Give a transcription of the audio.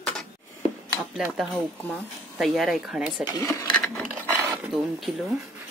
आपला आता हा उपमा तयार आहे खाण्यासाठी. 2 किलो.